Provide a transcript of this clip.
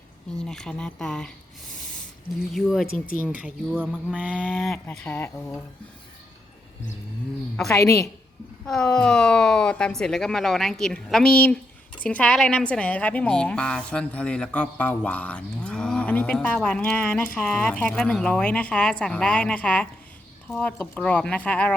นี่นะคะหน้าตา ยั่วๆจริง ๆ ค่ะยั่วมากๆนะคะ โอ้ เอาใครนี่ โอ้ตำเสร็จแล้วก็มารอนั่งกิน เรามีสินค้าอะไรนำเสนอคะพี่หมง มีปลาช่อนทะเลแล้วก็ปลาหวานครับ อันนี้เป็นปลาหวานงานะคะ แพ็คละ100นะคะ สั่งได้นะคะ ทอดกรอบๆนะคะอร่อย